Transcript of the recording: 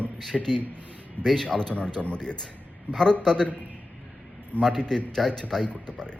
সেটি বেশ আলোচনার জন্ম দিয়েছে। ভারত তাদের মাটিতে যা ইচ্ছে তাই করতে পারে।